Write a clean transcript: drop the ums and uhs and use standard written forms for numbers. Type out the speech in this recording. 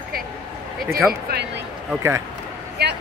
Okay. It did it finally. Okay. Yep.